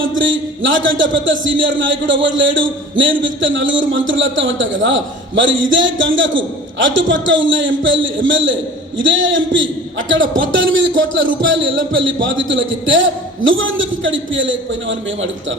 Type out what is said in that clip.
మంత్రి, నాకంటే పెద్ద సీనియర్ నాయకుడు ఎవడు లేడు, నేను పిలిస్తే నలుగురు మంత్రులు వస్తామంట కదా. మరి ఇదే గంగకు అటుపక్క ఉన్న ఎమ్మెల్యే, ఇదే ఎంపీ అక్కడ 18 కోట్ల రూపాయలు ఎల్లంపల్లి బాధితులకు ఇస్తే నువ్వెందుకు ఇక్కడ ఇప్పియలేకపోయినావు అని మేము అడుగుతాం.